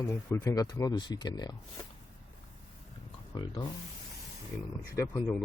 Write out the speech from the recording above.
뭐 볼펜 같은 거 넣을 수 있겠네요. 컵홀더, 여기는 뭐 휴대폰 정도.